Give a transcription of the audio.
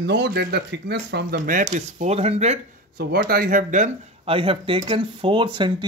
Know that the thickness from the map is 400. So what I have done, I have taken 4 cm.